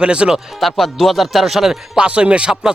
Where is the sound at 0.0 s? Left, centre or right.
Right.